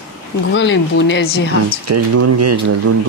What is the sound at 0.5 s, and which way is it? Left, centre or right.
Speech, left.